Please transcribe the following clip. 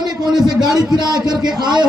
कोने से गाड़ी किराया करके आए।